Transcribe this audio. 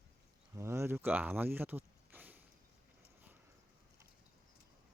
아주 까마귀가 또.